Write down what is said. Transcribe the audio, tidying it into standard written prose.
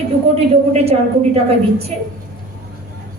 2 কোটি 2 কোটি 4 কোটি টাকা দিচ্ছে।